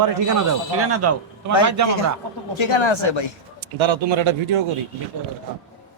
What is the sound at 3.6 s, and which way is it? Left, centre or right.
Speech, right.